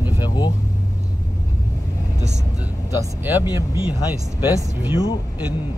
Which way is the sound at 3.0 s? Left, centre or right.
Centre.